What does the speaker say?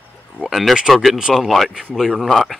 And they're still getting sunlight, believe it or not.